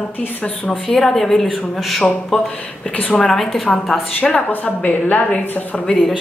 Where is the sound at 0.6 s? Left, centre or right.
Centre.